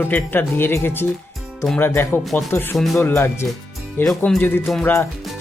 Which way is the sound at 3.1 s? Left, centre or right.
Left.